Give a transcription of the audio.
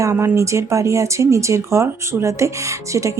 আমার নিজের বাড়ি আছে, নিজের ঘর সুরাতে, সেটা।